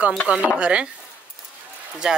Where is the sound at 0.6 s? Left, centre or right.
Right.